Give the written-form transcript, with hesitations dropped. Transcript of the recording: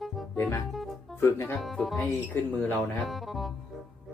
เดินมา ฝึกนะครับ ฝึกให้ขึ้นมือเรานะครับ